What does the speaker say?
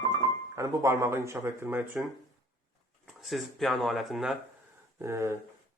Yəni bu barmağı inkişaf etdirmək üçün siz piano alətində.